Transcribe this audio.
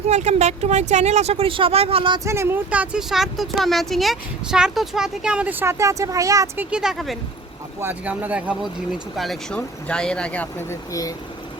Welcome back to my channel. আশা করি সবাই ভালো আছেন। এই মুহূর্তে আছি সার্থ ছোঁয়া ম্যাচিংয়ে। সার্থ ছোঁয়া থেকে আমাদের সাথে আছে ভাইয়া। আজকে কি দেখাবেন? আপু, আজকে আমরা দেখাবো Jimmy Choo collection, যা এর আগে আপনাদেরকে